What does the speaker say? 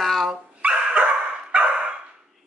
Now.